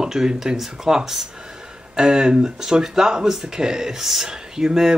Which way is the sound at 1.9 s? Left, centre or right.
Right.